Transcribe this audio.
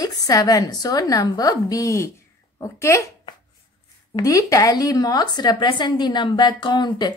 6, 7. So number B. Okay. The tally marks represent the number count.